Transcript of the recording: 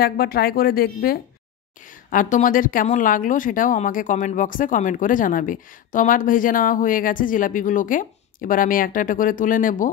একবার ট্রাই করে দেখবে, আর তোমাদের কেমন লাগলো সেটাও আমাকে কমেন্ট বক্সে কমেন্ট করে জানাবে। তো আমার ভেজে নেওয়া হয়ে গেছে জিলাপিগুলোকে। এবার আমি একটা একটা করে তুলে নেব।